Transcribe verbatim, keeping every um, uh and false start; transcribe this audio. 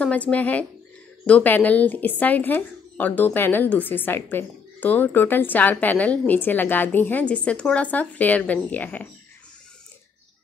समझ में है। दो पैनल इस साइड है और दो पैनल दूसरी साइड पे, तो टोटल चार पैनल नीचे लगा दी हैं, जिससे थोड़ा सा फ्लेयर बन गया है।